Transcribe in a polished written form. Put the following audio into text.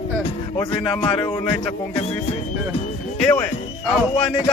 Usina mari unoita kunge sisi. Iwe hauwanika.